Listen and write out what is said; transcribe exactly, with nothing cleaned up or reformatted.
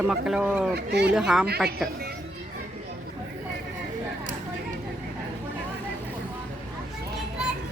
మొక్కలు పూలు హాంపట్.